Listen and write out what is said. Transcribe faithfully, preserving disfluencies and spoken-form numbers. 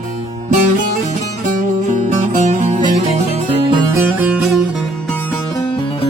(no speech)